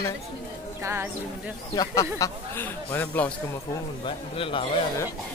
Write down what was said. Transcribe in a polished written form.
गाज्रि मोनदों। माने ब्लाउस गोमोखौबो मोनबाय, ओमफ्राय लाबाय आरो।